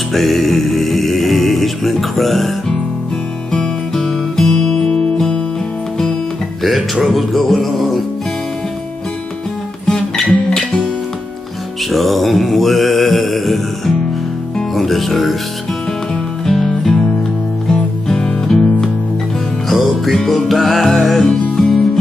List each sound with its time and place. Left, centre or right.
0.1 s music: centre
3.5 s music: centre
7.1 s music: centre
9.8 s music: centre
11.9 s mantra: centre
14.8 s speech: centre
16.4 s music: centre
19.7 s music: centre